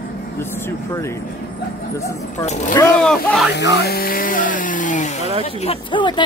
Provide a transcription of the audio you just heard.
This is too pretty. This is part of Oh my God! That actually.